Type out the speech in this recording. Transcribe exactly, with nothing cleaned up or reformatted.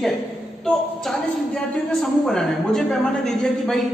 है, तो चालीस विद्यार्थियों का समूह बनाना है। मुझे पैमाना दे दिया कि भाई।